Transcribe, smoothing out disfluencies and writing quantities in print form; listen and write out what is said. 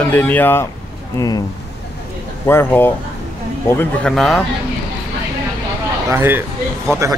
Sunday nia choir ho hovin kikhana. Tahi hotel.